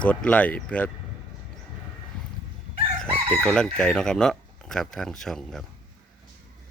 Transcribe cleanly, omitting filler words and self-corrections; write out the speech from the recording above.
กดไลค์เพื่อ ครับเป็นกำลังใจเนาะครับเนาะครับทางช่องครับ